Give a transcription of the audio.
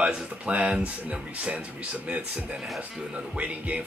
The plans and then resends and resubmits, and then it has to do another waiting game.